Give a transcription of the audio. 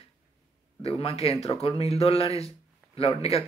De un man que entró con $1,000. La única